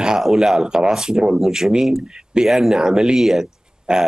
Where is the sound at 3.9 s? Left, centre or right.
Centre.